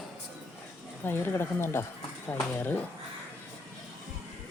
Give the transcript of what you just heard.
പയറ് കിടക്കുന്നുണ്ടോ? പയറ്.